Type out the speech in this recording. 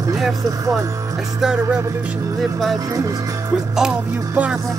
And have some fun. I start a revolution and live my dreams with all of you, Barbara.